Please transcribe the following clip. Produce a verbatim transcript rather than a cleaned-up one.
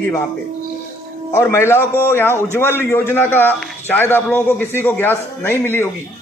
वहाँ पे। और महिलाओं को यहाँ उज्ज्वल योजना का शायद आप लोगों को किसी को गैस नहीं मिली होगी।